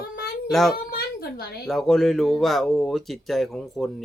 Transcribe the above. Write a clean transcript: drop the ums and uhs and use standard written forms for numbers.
มัน แล้ว มันเพิ่นว่าเด้ เราก็เลยรู้ว่า โอ้ จิตใจของคน